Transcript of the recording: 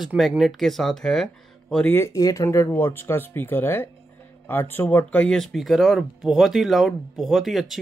Magnet के साथ है और ये 800 वाट्स का स्पीकर है, 800 वाट का ये स्पीकर है और बहुत ही लाउड, बहुत ही अच्छी।